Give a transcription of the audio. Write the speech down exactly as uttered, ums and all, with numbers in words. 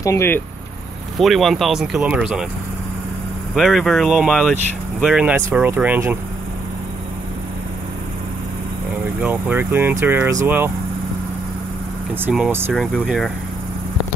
Only forty-one thousand kilometers on it. Very, very low mileage, very nice for rotary engine. There we go, very clean interior as well. You can see Momo steering wheel here.